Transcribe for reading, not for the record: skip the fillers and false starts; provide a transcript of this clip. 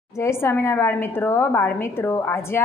જય સ્વામિનારાયણ બાળમિત્રો. બાળમિત્રો, આજે